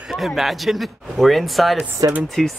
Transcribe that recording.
Imagine. We're inside a 727.